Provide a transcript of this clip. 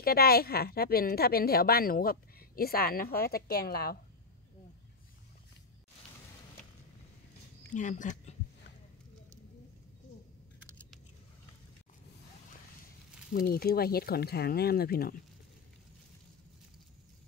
ก็ได้ค่ะ ถ้าเป็นแถวบ้านหนูครับ อีสานนะ เขาก็จะแกงลาว งามค่ะ มื้อนี้ถือว่าเห็ดค่อนข้างงามนะพี่น้อง